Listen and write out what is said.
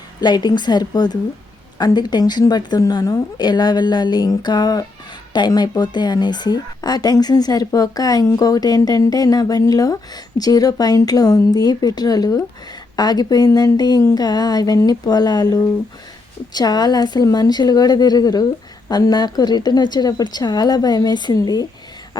Lighting సరిపోదు. అందుకే tension పడుతున్నాను, ఎలా వెళ్ళాలి ఇంకా టైం అయిపోతే అనేసి. ఆ టెన్షన్ సరిపోక ఇంకొకటి ఏంటంటే నా బండిలో 0 పాయింట్లో ఉంది పెట్రోలు. ఆగిపోయిందంటే ఇంకా అవన్నీ పొలాలు, చాలా అసలు మనుషులు కూడా తిరగరు. అది నాకు రిటర్న్ వచ్చేటప్పుడు చాలా భయం వేసింది.